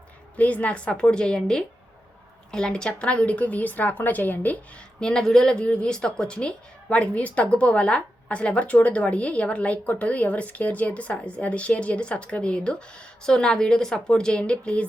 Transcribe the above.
Please నాకు support చేయండి. ఇలాంటి చెత్తన వీడికి వ్యూస్ రాకుండా చేయండి. నిన్న వీడియోలో వ్యూస్ తక్కువ వచ్చినాయి, వాడికి వ్యూస్ తగ్గిపోవాలా. అసలు ఎవరు చూడొద్దు వాడి, ఎవరు లైక్ కొట్టొద్దు, ఎవరు షేర్ చేయొద్దు, అది షేర్ చేయొద్దు, సబ్స్క్రైబ్ చేయొద్దు. సో నా వీడియోకి సపోర్ట్ చేయండి ప్లీజ్.